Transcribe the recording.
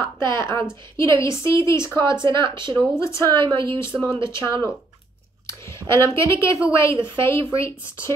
there. And, you know, you see these cards in action all the time. I use them on the channel. And I'm going to give away the favourites.